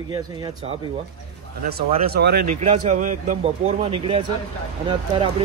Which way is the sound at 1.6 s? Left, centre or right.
Right.